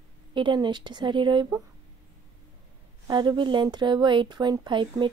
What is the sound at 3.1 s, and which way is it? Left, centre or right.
A woman's voice, centre.